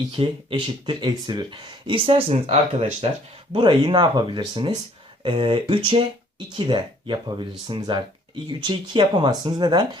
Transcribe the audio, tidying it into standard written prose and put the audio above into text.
2 eşittir eksi 1. İsterseniz arkadaşlar burayı ne yapabilirsiniz? 3'e 2 de yapabilirsiniz. 3'e 2 yapamazsınız. Neden?